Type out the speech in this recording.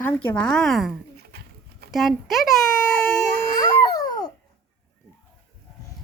காமிக்கவா? Ton டடா.